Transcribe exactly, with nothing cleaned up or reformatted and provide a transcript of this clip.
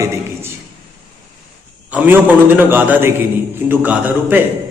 দেখেছি। আমিও কোনোদিনও গাধা দেখিনি, কিন্তু গাধা রূপে।